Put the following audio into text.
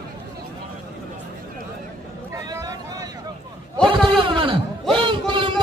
O'rtoqlar, mana o'ng qo'limda.